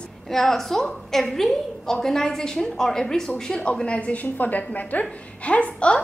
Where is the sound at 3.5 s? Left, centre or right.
Left.